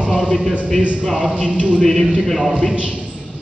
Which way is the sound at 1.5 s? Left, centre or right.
Right.